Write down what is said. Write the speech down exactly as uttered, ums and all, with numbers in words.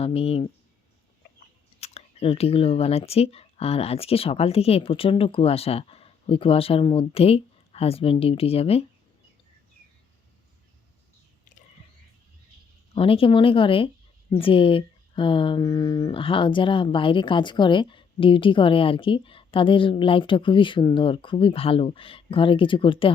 আমি রুটিগুলো বানাচ্ছি। আর আজকে সকাল থেকে প্রচণ্ড কুয়াশা, ওই কুয়াশার মধ্যেই হাজব্যান্ড ডিউটি যাবে। অনেকে মনে করে যে যারা বাইরে কাজ করে, ডিউটি করে আর কি, তাদের লাইফটা খুবই সুন্দর, খুবই ভালো, ঘরে কিছু করতে।